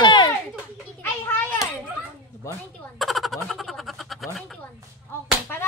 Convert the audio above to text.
Ay, higher. Diba? 91. Ba? 91. Ba? 91. Okay, para.